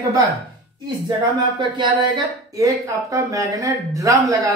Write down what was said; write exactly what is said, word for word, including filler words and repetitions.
के बाद इस जगह में आपका क्या रहेगा, एक आपका मैग्नेट ड्रम लगा।